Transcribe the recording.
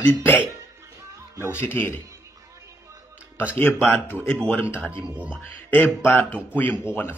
Bɛɛ ye, mais o se t'e ye dɛ, parce que e b'a dɔn e bɛ wari min ta ka di mɔgɔw ma, e b'a dɔn k'o ye mɔgɔw ka nafa.